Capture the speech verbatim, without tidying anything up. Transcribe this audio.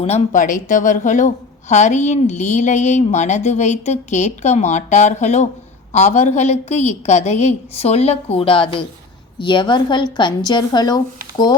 குணம் படைத்தவர்களோ, ஹரியின் லீலையை மனது வைத்துக் கேட்க மாட்டார்களோ அவர்களுக்கு இக்கதையைச் சொல்லக் கூடாது. எவர்கள் கஞ்சர்களோ,